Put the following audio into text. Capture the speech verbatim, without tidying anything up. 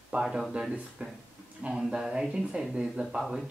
part of the display. On the right hand side there is the power